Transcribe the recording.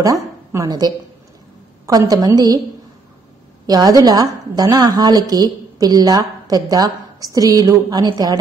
మనదే. కొంతమంది యాదుల ధన ఆహాలకి పిల్ల పెద్ద స్త్రీలు అని తేడా.